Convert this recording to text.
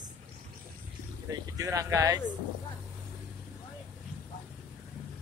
Kita ke jurang guys.